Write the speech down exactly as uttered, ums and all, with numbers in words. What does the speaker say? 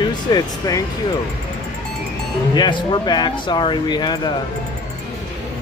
Massachusetts, thank you. Yes, we're back. Sorry, we had a.